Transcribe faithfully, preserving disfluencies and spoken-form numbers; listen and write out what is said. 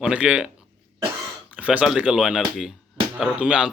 অনেকে ফেসাল দিকে লয় না আর কি। তারপর তুমি।